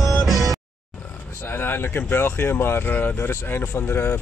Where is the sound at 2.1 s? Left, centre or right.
Left.